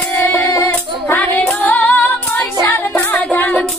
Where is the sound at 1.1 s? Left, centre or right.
Left.